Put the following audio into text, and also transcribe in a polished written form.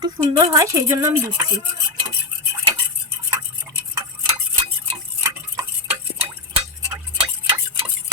একটু সুন্দর হয় সেই জন্য আমি দিচ্ছি।